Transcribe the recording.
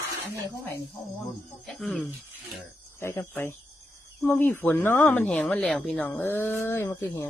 อันนี้เขาให้นี่เขาม่วน ไปกันไป มันมีฝนเนาะมันแห้งมันแรงพี่น้องเอ้ยมันคือแห้ง